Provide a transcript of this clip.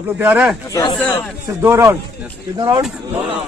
लोग तैयार है? सिर्फ 2 राउंड। कितना राउंड?